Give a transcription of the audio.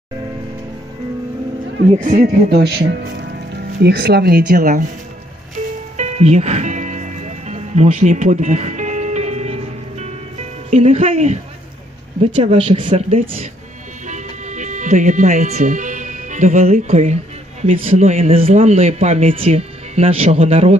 Їх світлі душі, їх славні діла, їх мужній подвиг. І нехай биття ваших сердець доєднається до великої, міцної, незламної пам'яті нашого народу.